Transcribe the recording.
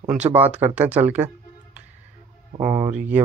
उनसे बात करते हैं चल के। और ये।